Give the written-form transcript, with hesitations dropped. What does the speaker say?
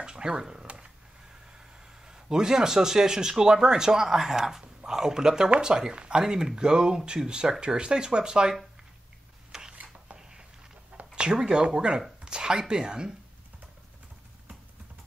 Next one. Here we go. Louisiana Association of School Librarians. So I opened up their website here. I didn't even go to the Secretary of State's website. So here we go. We're going to type in.